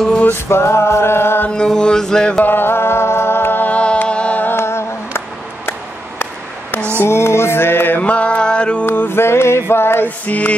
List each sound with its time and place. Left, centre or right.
0.5 s music: left
1.5 s mantra: centre
2.4 s music: left
3.6 s music: left
4.4 s humming: left
7.0 s mantra: left
8.0 s music: centre
8.8 s mantra: left
10.0 s mantra: left